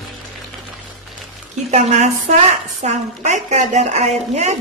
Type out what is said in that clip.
Kita masak sampai kadar airnya